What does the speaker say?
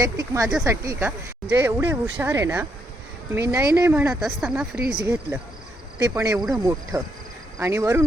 वैयक्तिक माझ्यासाठी का, म्हणजे एवढे हुशार आहे ना, मी नाही नाही म्हणत असताना फ्रीज घेतलं, ते पण एवढं मोठं आणि वरून.